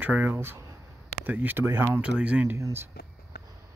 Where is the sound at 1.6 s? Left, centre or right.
Right.